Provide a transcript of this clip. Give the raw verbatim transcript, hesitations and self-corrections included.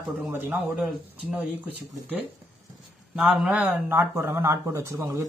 போட்டிருக்கோம் பார்த்தீங்கன்னா ஒரு சின்ன ஒரு ஈக்குச்சி கொடுத்து நார்மலாக நாட் போடுற மாதிரி நாட் போட்டு வச்சிருக்கோம். உங்களுக்கு.